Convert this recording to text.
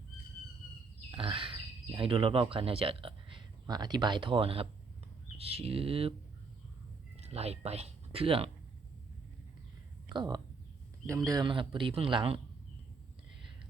เดี๋ยวให้ดูรอบๆคันเดี๋ยวจะ มาอธิบายท่อนะครับ ชืบ ไล่ไปเครื่อง ก็ เดิมๆนะครับพอดีเพิ่งล้าง